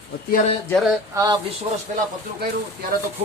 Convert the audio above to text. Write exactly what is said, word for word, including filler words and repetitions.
અત્યારે જ્યારે આ વીસ વર્ષ પહેલા પતરું કર્યું ત્યારે તો ખૂબ.